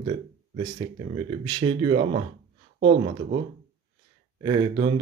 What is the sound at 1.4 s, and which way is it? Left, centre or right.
Speech, centre.